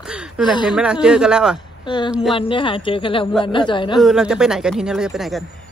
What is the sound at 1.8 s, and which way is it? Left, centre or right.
Speech, centre.